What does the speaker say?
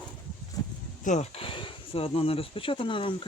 Так, це одна не розпечатана рамка.